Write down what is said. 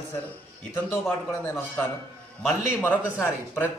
ఇతనితో పాటు కూడా నేను వస్తాను. మళ్ళీ మరొకసారి ప్రతి